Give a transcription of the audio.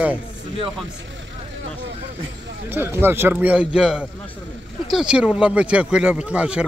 650. 1200 جا. تسير والله ما تاكلها ب 12.